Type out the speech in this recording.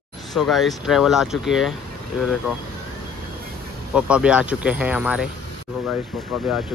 So guys, travel आ चुकी है। ये देखो, पापा भी आ चुके हैं हमारे। देखो गाइस, पापा भी आ चुके।